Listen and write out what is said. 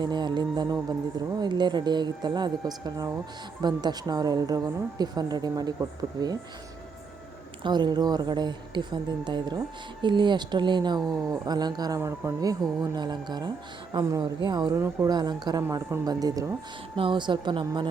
ಅಲ್ಲಿಂದನೂ ಬಂದಿದ್ದರು. ಇಲ್ಲೇ ರೆಡಿಯಾಗಿತ್ತಲ್ಲ, ಅದಕ್ಕೋಸ್ಕರ ನಾವು ಬಂದ ತಕ್ಷಣ ಅವರೆಲ್ರಿಗೂ ಟಿಫನ್ ರೆಡಿ ಮಾಡಿ ಕೊಟ್ಬಿಟ್ವಿ. ಅವರೆಲ್ಲರೂ ಹೊರಗಡೆ ಟಿಫನ್ ತಿಂತಾಯಿದ್ರು. ಇಲ್ಲಿ ಅಷ್ಟರಲ್ಲಿ ನಾವು ಅಲಂಕಾರ ಮಾಡ್ಕೊಂಡ್ವಿ, ಹೂವಿನ ಅಲಂಕಾರ ಅಮ್ಮನವ್ರಿಗೆ. ಅವರೂ ಕೂಡ ಅಲಂಕಾರ ಮಾಡ್ಕೊಂಡು ಬಂದಿದ್ದರು. ನಾವು ಸ್ವಲ್ಪ ನಮ್ಮನೆ.